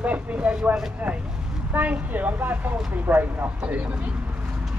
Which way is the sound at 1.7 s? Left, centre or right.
Right.